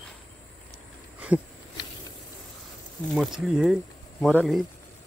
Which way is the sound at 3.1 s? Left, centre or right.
Centre.